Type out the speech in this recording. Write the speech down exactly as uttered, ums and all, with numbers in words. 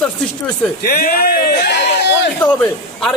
সৃষ্টি হয়েছে, নিতে হবে। আর।